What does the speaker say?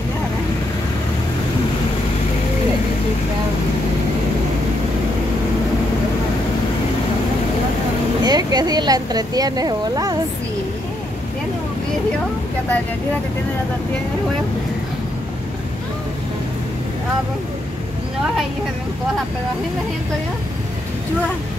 Es que sí la entretienes volado. Sí, tiene un vicio que hasta le olvida que tiene la tortilla en el huevo. Ah, pues, no, ahí se ven cosas, pero así me siento yo. Chucha.